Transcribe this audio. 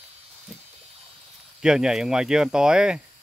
Kia nhảy ở ngoài kia còn to ấy.